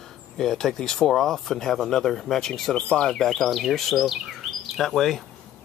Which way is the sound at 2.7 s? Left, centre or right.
Left.